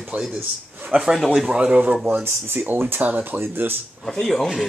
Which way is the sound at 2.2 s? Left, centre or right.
Right.